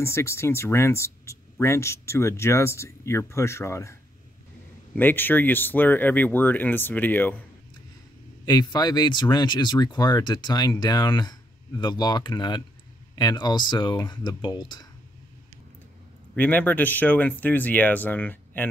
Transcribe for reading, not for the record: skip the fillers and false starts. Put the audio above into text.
16 wrench to adjust your pushrod. Make sure you slur every word in this video. A 5/8 wrench is required to tighten down the lock nut and also the bolt. Remember to show enthusiasm and